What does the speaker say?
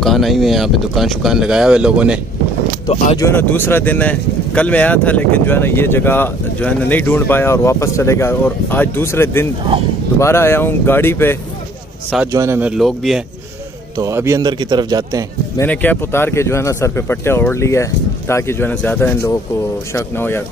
दुकान आई हुई है यहाँ पे, दुकान शुकान लगाया हुआ है लोगों ने। तो आज जो है ना दूसरा दिन है। कल मैं आया था लेकिन जो है ना ये जगह जो है ना नहीं ढूंढ पाया और वापस चले गया। और आज दूसरे दिन दोबारा आया हूँ गाड़ी पे, साथ जो है ना मेरे लोग भी हैं। तो अभी अंदर की तरफ जाते हैं। मैंने कैप उतार के जो है ना सर पे पट्टा ओढ़ लिया है ताकि जो है ना ज़्यादा इन लोगों को शक ना हो या।